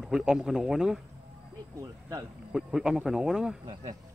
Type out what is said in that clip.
ហុយអស់មកកណោហ្នឹង នេះគួលទៅ ហុយអស់មកកណោហ្នឹង។ នេះ។